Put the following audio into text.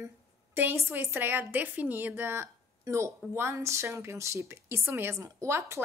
Tem sua estreia definida no One Championship. Isso mesmo, o atleta.